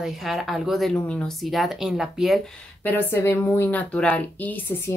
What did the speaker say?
Dejar algo de luminosidad en la piel, pero se ve muy natural y se siente.